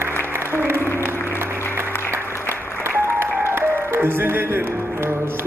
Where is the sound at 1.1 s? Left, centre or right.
Left.